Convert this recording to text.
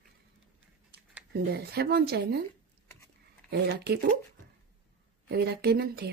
근데 세 번째는 여기다 끼고 여기다 끼면 돼요.